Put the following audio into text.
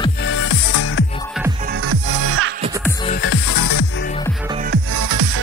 (no speech)